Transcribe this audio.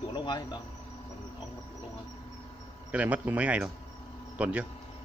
Chỗ lâu ngay đó, còn ông mất chỗ lâu ngay. Cái này mất mấy ngày rồi? Tuần chưa?